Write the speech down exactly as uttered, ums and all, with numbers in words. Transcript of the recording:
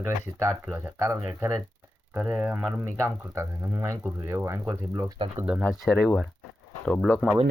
ઘરેથી સ્ટાર્ટ કર્યો છે, કારણ કે ઘરે ઘરે મારી મમ્મી કામ કરતા હતા, હું એન્કર છું, એવો એન્કરથી બ્લોગ સ્ટાર્ટ કરી દઉં. આજ છે રવિવાર, તો બ્લોગમાં બને.